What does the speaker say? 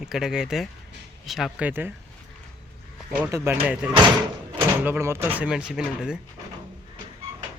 ఇక్కడికైతే ఈ షాప్కి అయితే బాగుంటుంది బండి అయితే. లోపల మొత్తం సిమెంట్ సిమెంట్ ఉంటుంది.